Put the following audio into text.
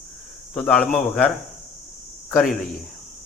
તો દાળમાં વઘાર કરી લઈએ.